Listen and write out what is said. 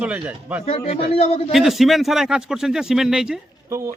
চলে যায়, বাস এটাই। কিন্তু সিমেন্ট ছাড়াই কাজ করছেন যে, সিমেন্ট নেই যে। তো।